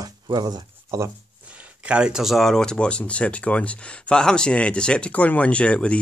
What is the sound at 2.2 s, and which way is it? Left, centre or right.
Speech, centre.